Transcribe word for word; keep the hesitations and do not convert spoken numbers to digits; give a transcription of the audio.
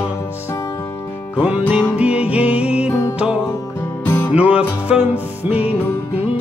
Komm, nimm dir jeden Tag nur fünf Minuten.